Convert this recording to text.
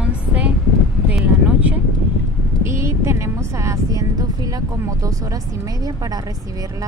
11 de la noche y tenemos haciendo fila como 2 horas y media para recibir la